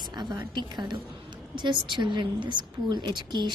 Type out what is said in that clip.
Award కాదు, just children, the school education.